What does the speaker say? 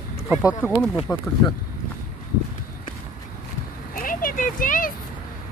Kapattık oğlum, kapattık ya. Nereye gideceğiz?